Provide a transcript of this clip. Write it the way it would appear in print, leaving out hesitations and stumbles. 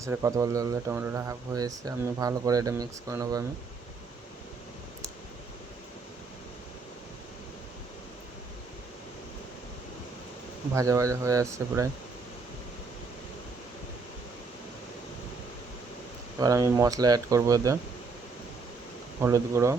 সাথে কথা বলতে বলতে টমেটোটা হাফ হয়ে এসেছে। আমি ভালো করে এটা মিক্স করে নেবো। আমি ভাজা ভাজা হয়ে আসছে প্রায়। এবার আমি মশলা অ্যাড করবো এতে, হলুদ গুঁড়ো।